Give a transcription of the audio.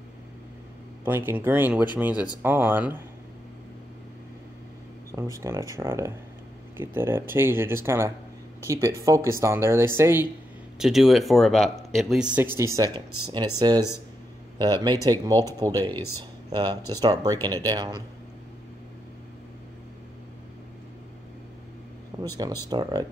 Blinking green, which means it's on. So I'm just gonna try to get that Aiptasia, just kind of keep it focused on there. They say to do it for about at least 60 seconds, and it says it may take multiple days to start breaking it down. I'm just gonna start right